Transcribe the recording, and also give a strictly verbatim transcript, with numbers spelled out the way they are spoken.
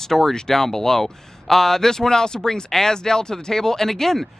Storage down below. Uh, this one also brings Azdel to the table, and again,